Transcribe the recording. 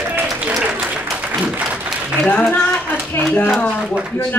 It's not a case of you're